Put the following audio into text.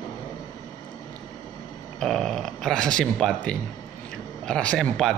Rasa simpati, rasa empati.